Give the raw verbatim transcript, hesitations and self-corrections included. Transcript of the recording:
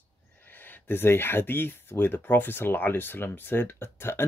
There's a hadith where the Prophet ﷺ said,